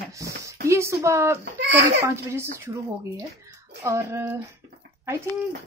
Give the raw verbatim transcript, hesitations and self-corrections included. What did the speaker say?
ये सुबह करीब पाँच बजे से शुरू हो गई है और I think.